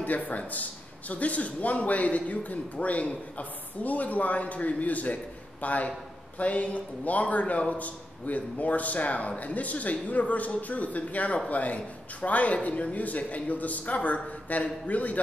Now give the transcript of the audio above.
Difference. So this is one way that you can bring a fluid line to your music by playing longer notes with more sound. And this is a universal truth in piano playing. Try it in your music and you'll discover that it really does.